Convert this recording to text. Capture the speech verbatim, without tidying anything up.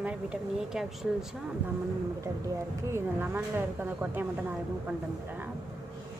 மாதிரி vitamin A கேப்சூல்ஸும் லெமனும் நம்மக்கிட்ட ரெடியாக இருக்குது. இந்த லெமனில் இருக்க அந்த கொட்டையை மட்டும் நான் ரிமூவ் பண்ணிட்டு வந்துடுறேன்.